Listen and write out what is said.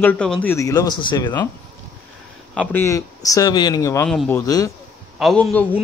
எங்கள்கிட்ட வந்து இது இலவச சேவை தான். அப்படி சேவையை நீங்கள் வாங்கும்போது அவங்க.